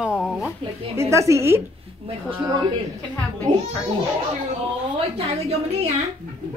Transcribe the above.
Oh, does he eat? You can have maybe turkey. អូយចៅយកមកនេះហ៎។